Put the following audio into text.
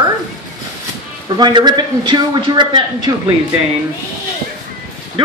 We're going to rip it in two. Would you rip that in two, please, Dane?